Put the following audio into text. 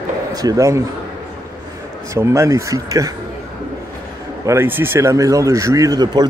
Ces dames sont magnifiques. Voilà, ici c'est la maison de Jules, de Paul.